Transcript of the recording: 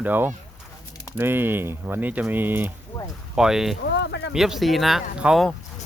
เดี๋ยว นี่วันนี้จะมี ปล่อย มี FC นะเขา